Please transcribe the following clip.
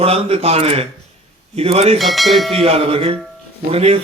தொடர்ந்து காண இதுவரை சப்ஸ்கிரைப் செய்யாதவர்கள் உடனே.